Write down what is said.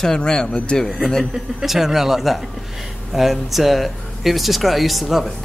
Turn round and do it, and then turn round like that. And it was just great. I used to love it.